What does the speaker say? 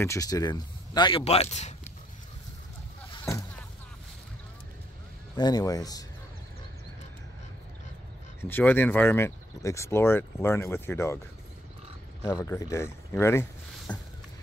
Interested in. Not your butt. Anyways, enjoy the environment, explore it, learn it with your dog. Have a great day. You ready?